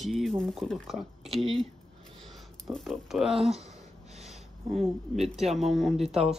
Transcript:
Aqui, vamos colocar aqui. Pá, pá, pá. Vamos meter a mão onde tava.